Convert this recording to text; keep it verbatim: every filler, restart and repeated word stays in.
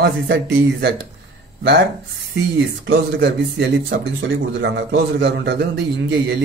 Z T Z where C is closed curve is ellipse அப்படின்னு சொல்லி கொடுத்துருக்காங்க. Closed கர்வ்ன்றது வந்து இங்கே.